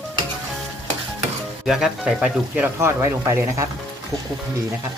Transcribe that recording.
เกลือครับใส่ปลาดุกที่เราทอดไว้ลงไปเลยนะครับคลุกๆให้ดีนะครับ